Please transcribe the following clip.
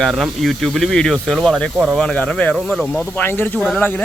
കാരണം യൂട്യൂബിൽ വീഡിയോസുകൾ വളരെ കുറവാണ്. കാരണം വേറെ ഒന്നുമല്ല, ഒന്നാമത് ഭയങ്കര ചൂടല്ലേ.